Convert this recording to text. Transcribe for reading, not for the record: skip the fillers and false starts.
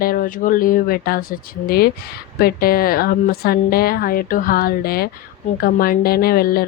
రోజు కూడా లీవ్ పెట్టాల్సి వచ్చింది. సండే ఎటు హాలిడే, ఇంకా మండేనే వెళ్ళే.